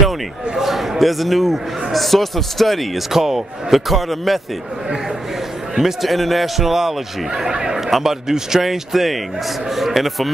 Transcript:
There's a new source of study. It's called the Carter Method. Mr. Internationalology. I'm about to do strange things in a familiar